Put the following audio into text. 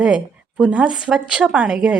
पुन्हा स्वच्छ पाणी घ्यायचं.